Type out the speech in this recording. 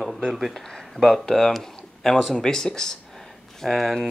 A little bit about Amazon Basics, and.